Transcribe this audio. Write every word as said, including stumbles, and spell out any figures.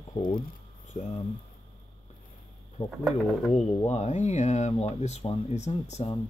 Cord um, properly or all the way, um, like this one isn't. Um,